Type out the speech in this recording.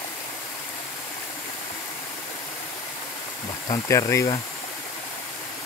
Bastante arriba.